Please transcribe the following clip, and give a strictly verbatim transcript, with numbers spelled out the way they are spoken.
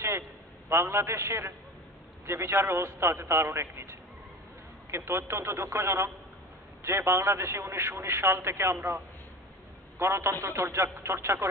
বাংলাদেশের যে বিচার ব্যবস্থা আছে তার অনেক নিচে। কিন্তু অত্যন্ত দুঃখজনক যে বাংলাদেশে উনিশশো উনিশ সাল থেকে আমরা গণতন্ত্র চর্চা চর্চা করে।